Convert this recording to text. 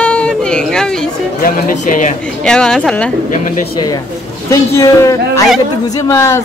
Neng·a bi·sa. Ia mande sia ia. Ia bang sala. Ia mande sia ia. Thank you. Arigatou gozaimasu.